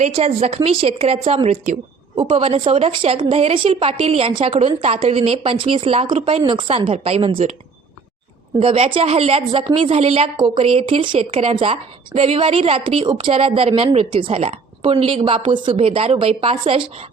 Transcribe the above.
च्या जखमी शेतकऱ्याचा मृत्यू. उपवनसंरक्षक धैर्यशील पाटील यांच्याकडून तातडीने 25 लाख रुपये नुकसान भरपाई मंजूर. गव्याच्या हल्ल्यात जखमी झालेल्या कोकरे येथील शेतकऱ्यांचा रविवारी रात्री उपचारादरम्यान मृत्यू झाला. पुंडलिक बापू सुभेदार, वय 65.